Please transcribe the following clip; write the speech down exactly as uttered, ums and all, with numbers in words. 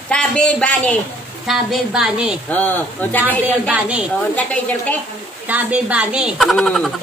Sabi bani. Sabi bani. Oh, unsa to Sabi isulti? Bani. Oh, unsa to isulti? Sabi bani. Hmm.